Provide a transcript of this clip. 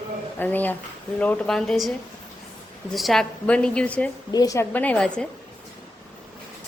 અને અહીંયા લોટ બાંધે છે. જો શાક બની ગયું છે, બે શાક બનાવ્યા છે.